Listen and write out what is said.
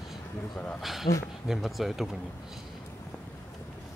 いるから、年末は特に。